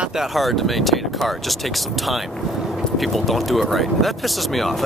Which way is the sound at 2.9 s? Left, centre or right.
Centre.